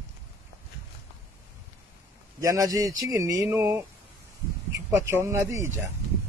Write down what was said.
Yanadxí chi guininuꞌ chupa chonna diidxaꞌ.